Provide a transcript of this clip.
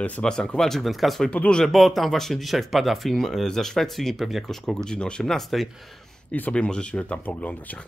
Sebastian Kowalczyk, Wędkarstwo i Podróże, bo tam właśnie dzisiaj wpada film ze Szwecji, pewnie jakoś koło godziny 18 i sobie możecie tam poglądać jak